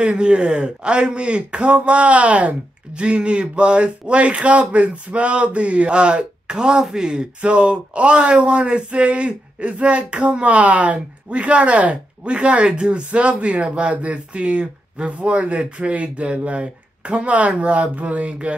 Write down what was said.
Here? I mean, come on, Jeanie Buss. Wake up and smell the coffee. So all I want to say is that, come on, we gotta do something about this team before the trade deadline. Come on, Rob Pelinka.